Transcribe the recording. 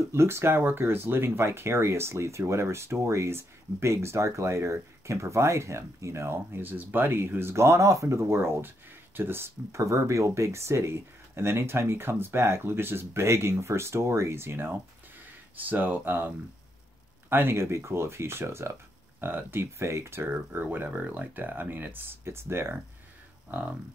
Luke Skywalker is living vicariously through whatever stories Biggs Darklighter can provide him. You know, he's his buddy who's gone off into the world, to this proverbial big city, and then anytime he comes back, Luke is just begging for stories, you know? So, I think it would be cool if he shows up, deep faked or whatever like that. I mean, it's there.